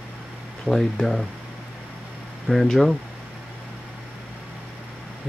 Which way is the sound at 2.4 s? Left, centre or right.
Centre.